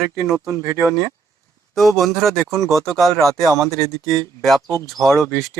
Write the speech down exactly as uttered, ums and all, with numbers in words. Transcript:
একটি নতুন ভিডিও নিয়ে। তো বন্ধুরা দেখুন, গতকাল রাতে আমাদের এদিকে ব্যাপক ঝড় ও বৃষ্টি।